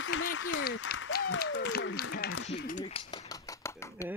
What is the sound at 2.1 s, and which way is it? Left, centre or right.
Speech, left.